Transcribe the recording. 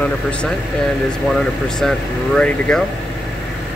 100% and is 100% ready to go.